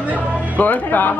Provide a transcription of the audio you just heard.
¿Cómo estás?